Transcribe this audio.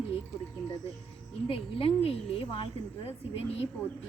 குறிக்கின்றது. இந்த இலங்கையிலே வாழ்கின்ற சிவனே போற்றி.